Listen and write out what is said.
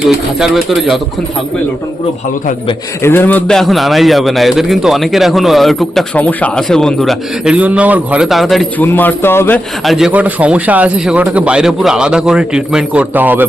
ওই খাঁচার ভেতরে যতক্ষণ থাকবে লোটন পুরো ভালো থাকবে। এদের মধ্যে এখন আনাই যাবে না, এদের কিন্তু অনেকের এখন টুকটাক সমস্যা আছে বন্ধুরা। এর জন্য আমার ঘরে তাড়াতাড়ি চুন মারতে হবে, আর যে কটা সমস্যা আছে সে কটাকে বাইরে পুরো আলাদা করে ট্রিটমেন্ট করতে হবে।